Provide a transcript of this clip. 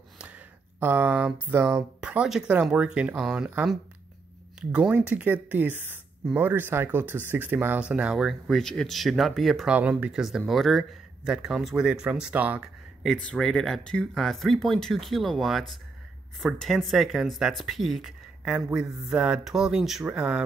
The project that I'm working on, I'm going to get this motorcycle to 60 miles an hour, which it should not be a problem because the motor that comes with it from stock, it's rated at 3.2 kilowatts for 10 seconds, that's peak, and with the 12-inch